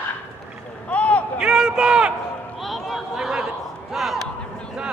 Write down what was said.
Oh, get out of the box! Stay with it. Top.